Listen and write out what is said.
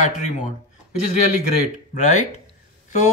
Battery mode, which is really great, right? So